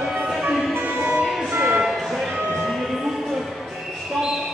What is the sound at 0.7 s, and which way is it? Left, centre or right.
Music, right.